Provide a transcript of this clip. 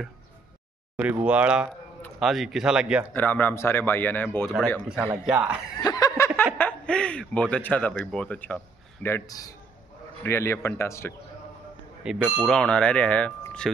मेरी बुआ वाला। हाँ जी, किसा लग गया? राम राम सारे भाइयों ने, बहुत बढ़िया। किसा लग गया? बहुत अच्छा था भाई, बहुत अच्छा। That's really fantastic. इब्बे पूरा होना रह रहा है। शिव।